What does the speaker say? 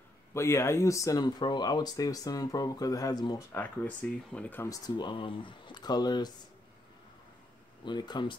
But yeah, I use Cinema Pro. I would stay with Cinema Pro because it has the most accuracy when it comes to colors, when it comes